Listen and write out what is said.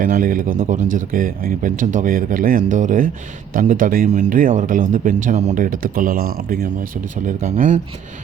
பயனாளிகளுக்கு வந்து குறைஞ்சிருக்கு. அவங்க பென்ஷன் தொகை இருக்கிறதுல எந்த ஒரு தங்கு தடையும் இன்றி அவர்கள் வந்து பென்ஷன் அமௌண்ட்டை எடுத்துக்கொள்ளலாம் அப்படிங்கிற மாதிரி சொல்லியிருக்காங்க.